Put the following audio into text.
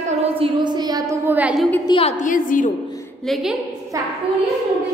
करो 0 से या तो वो वैल्यू कितनी आती है, 0। लेकिन फैक्टोरियल।